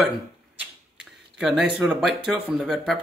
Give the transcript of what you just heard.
It's got a nice little bite to it from the red pepper.